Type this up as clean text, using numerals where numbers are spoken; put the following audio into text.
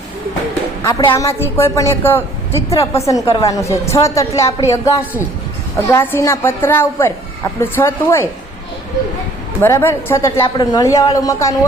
આપણે આમાંથી કોઈ પણ એક ચિત્ર પસંદ કરવાનું છે. છત એટલે આપણી અગાશી, અગાશીના પતરા ઉપર આપણું છત હોય, બરાબર? છત એટલે આપણું નળિયાવાળું મકાન હોય.